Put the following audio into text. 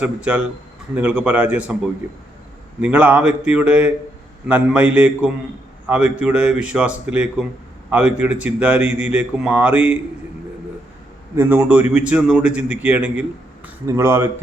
ശ്രമിച്ചാൽ നിങ്ങൾക്ക് പരാജയം സംഭവിക്കും. നിങ്ങൾ ആ വ്യക്തിയുടെ നന്മയിലേക്കും ആ വ്യക്തിയുടെ വിശ്വാസത്തിലേക്കും ആ വ്യക്തിയുടെ ചിന്താരീതിയിലേക്കും മാറി നിന്നുകൊണ്ട്, ഒരുമിച്ച് നിന്നുകൊണ്ട് ചിന്തിക്കുകയാണെങ്കിൽ നിങ്ങളും ആ വ്യക്തി.